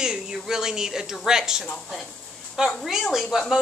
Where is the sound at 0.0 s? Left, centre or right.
Centre.